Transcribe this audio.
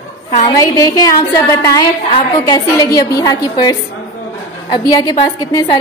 हाँ भाई देखें, आप सब बताएं आपको कैसी लगी अबीहा की पर्स। अबीहा के पास कितने सारे।